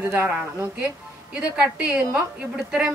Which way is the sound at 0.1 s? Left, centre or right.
Right.